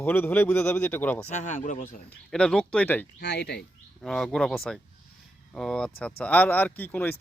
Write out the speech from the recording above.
হলুদ হলেই বোঝা যাবে যে এটা গোড়া পচা। হ্যাঁ হ্যাঁ, গোড়া পচা। এটা রোগ তো এটাই। হ্যাঁ, এটাই। গোড়া পচাই। ও আচ্ছা আচ্ছা। আর আর কি কোনো?